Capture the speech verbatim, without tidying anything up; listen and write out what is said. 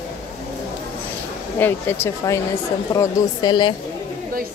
Ia uite ce faine sunt produsele.